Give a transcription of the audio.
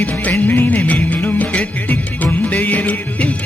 പെണ്ണിനെ മിന്നും കെട്ടിക്കൊണ്ടേയിരുത്തി.